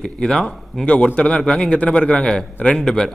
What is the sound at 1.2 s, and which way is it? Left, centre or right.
A man's voice, left.